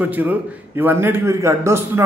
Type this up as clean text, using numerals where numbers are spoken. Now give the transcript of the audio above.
వచ్చారు. ఇవన్నిటికి వీరికి అడ్డొస్తున్న.